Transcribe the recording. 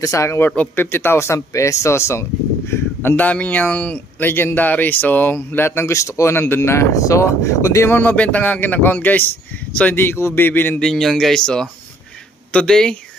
Sa akin worth of 50,000 pesos. So, ang daming niyang legendary. So, lahat ng gusto ko nandun na. So, kung di man mabenta ang aking account, guys, so hindi ko bibilin din yun, guys. So, today,